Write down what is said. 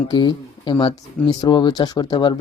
কি এই মাছ মিশ্রভাবে চাষ করতে পারবে।